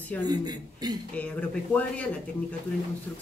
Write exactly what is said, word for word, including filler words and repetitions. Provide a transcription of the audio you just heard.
Eh, agropecuaria, la tecnicatura en construcción.